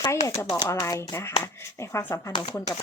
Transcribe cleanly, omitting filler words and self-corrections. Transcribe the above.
ไพ่อยากจะบอกอะไรนะคะ ในความสัมพันธ์ของคุณกับ